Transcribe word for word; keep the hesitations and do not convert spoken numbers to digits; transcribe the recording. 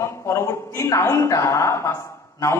পরবর্তী নাউনটা বা নাউন।